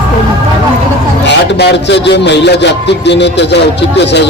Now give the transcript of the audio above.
8 मार्चचं जे महिला जागतिक दिन आहे, त्याचं औचित्य साधून.